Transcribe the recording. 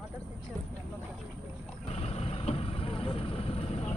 Orders ఇచ్చారు.